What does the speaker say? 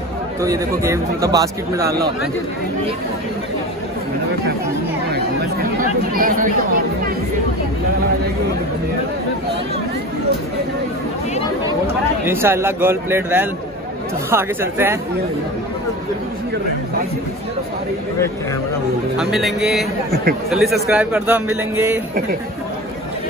तो ये देखो गेम्स मतलब बास्केट में डालना होता है। इंशाअल्लाह girl played well. तो आगे चलते हैं, हम मिलेंगे, जल्दी सब्सक्राइब कर दो, हम मिलेंगे।